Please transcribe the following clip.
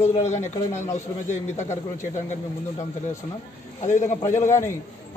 రోజులలో కానీ ఎక్కడైనా అవసరమైతే మిగతా కార్యక్రమం చేయడానికి కానీ మేము ముందుంటామని తెలియజేస్తున్నాం. అదేవిధంగా ప్రజలు కానీ.